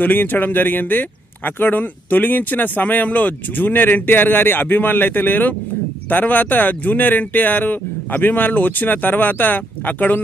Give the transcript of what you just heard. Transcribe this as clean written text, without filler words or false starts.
తొలగించడం జరిగింది. అక్కడ తొలగించిన సమయంలో జూనియర్ ఎన్టీఆర్ గారి అభిమానులు అయితే లేరు. తర్వాత జూనియర్ ఎన్టీఆర్ అభిమానులు వచ్చిన తర్వాత అక్కడున్న